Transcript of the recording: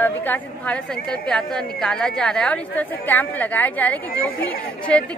विकसित भारत संकल्प यात्रा निकाला जा रहा है और इस तरह से कैंप लगाए जा रहे हैं कि जो भी क्षेत्र।